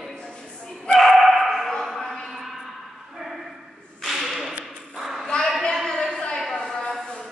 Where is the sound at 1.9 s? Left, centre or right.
Centre.